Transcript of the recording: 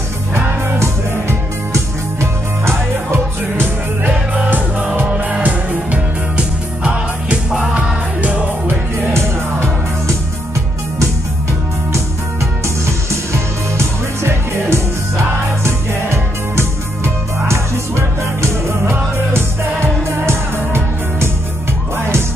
Kind of thing. How you hope to live alone and occupy your waking hours. We're taking sides again. I just wish I could understand now why it's.